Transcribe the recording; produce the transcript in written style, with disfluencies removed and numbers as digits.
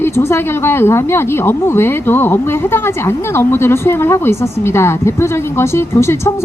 이 조사 결과에 의하면 이 업무 외에도 업무에 해당하지 않는 업무들을 수행을 하고 있었습니다. 대표적인 것이 교실 청소.